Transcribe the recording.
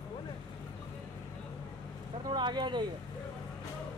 Sir थोड़ा आगे आ जाइए।